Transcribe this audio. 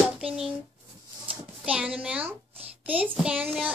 opening Fanimel. This Fanimel